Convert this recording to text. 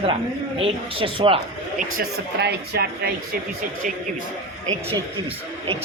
116, 117, 118, 120, 121, 121.